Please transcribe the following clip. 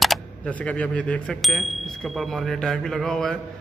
जैसे कि अभी आप ये देख सकते हैं, इसके ऊपर हमारे टैग भी लगा हुआ है।